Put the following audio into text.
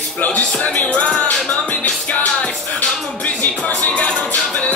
Blow, just let me rhyme, I'm in disguise. I'm a busy person, got no time for.